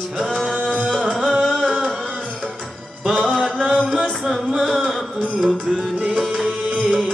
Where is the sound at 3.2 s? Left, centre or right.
Centre.